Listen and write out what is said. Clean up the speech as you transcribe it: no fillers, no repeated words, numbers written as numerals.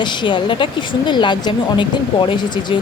শিয়ালদাটা কি সুন্দর লাগছে, আমি অনেকদিন পরে এসেছি। যেহেতু।